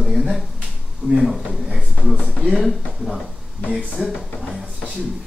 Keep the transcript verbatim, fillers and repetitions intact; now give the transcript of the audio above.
되겠네? 그럼 얘는 어떻게 돼? x 플러스 일, 그 다음 이 엑스 마이너스 칠.